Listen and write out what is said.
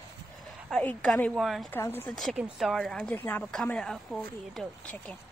I eat gummy worms because I'm just a chicken starter. I'm just now becoming a fully adult chicken.